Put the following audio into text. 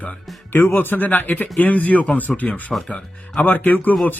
কেউ বলছেন যে না, এটা এনজিও কনসোর্টিয়াম সরকার। আবার কেউ কেউ বলছেন।